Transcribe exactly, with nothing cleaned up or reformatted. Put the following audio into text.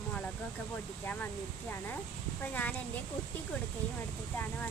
മുളകൊക്കെ പൊട്ടിക്കാൻ വന്നിരിക്കുകയാണ്. അപ്പോൾ ഞാൻ എന്റെ കുട്ടി കുടുക്കയും എടുത്തിട്ടാണ്.